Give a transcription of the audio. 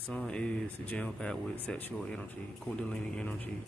Sun is jam-packed with sexual energy, Kundalini energy.